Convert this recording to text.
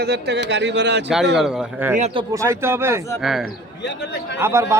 হাজার টাকা গাড়ি ভাড়া আছে। গাড়ি ভাড়া, হ্যাঁ। নিয়ে তো পোষাইতে হবে। হ্যাঁ। আবার।